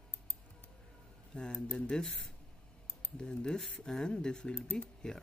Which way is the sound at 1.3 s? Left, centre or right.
Centre.